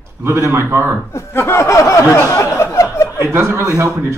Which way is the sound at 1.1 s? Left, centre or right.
Left.